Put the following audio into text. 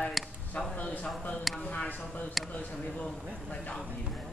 64 64 22 64 64 cm vuông, chúng ta chọn nhìn thấy.